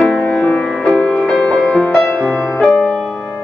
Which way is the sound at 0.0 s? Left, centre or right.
Left.